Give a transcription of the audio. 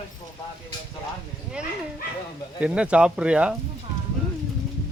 என்ன சாப்பிட்றியா?